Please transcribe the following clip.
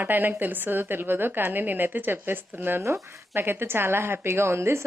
ఆయనకు తెలుస్తుందో తెలియదో, కానీ నేనైతే చెప్పేస్తున్నాను. నాకైతే చాలా హ్యాపీగా ఉంది. సో.